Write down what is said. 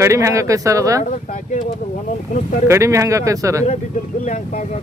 ಕಡಿಮೆ ಹೆಂಗೆ ಆಕೈತೆ ಸರ್? ಅದು ಕಡಿಮೆ ಹೆಂಗೆ ಆಕೈತೆ ಸರ್? ಬಿಲ್ ಹೆಂಗೆ ಪಾಸ್?